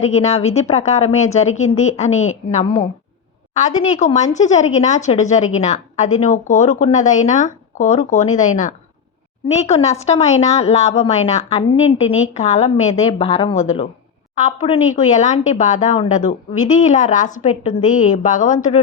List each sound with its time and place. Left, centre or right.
0.1 s a woman's voice: left
1.5 s a woman's voice: left
2.0 s a woman's voice: left